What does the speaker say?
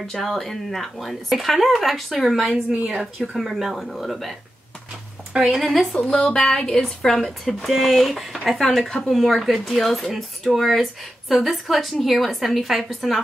Gel in that one. It kind of actually reminds me of Cucumbermelon a little bit. Alright, and then this little bag is from today. I found a couple more good deals in stores. So this collection here went 75% off.